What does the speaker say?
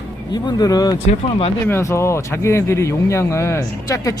이분들은 제품을 만들면서 자기네들이 용량을 작게.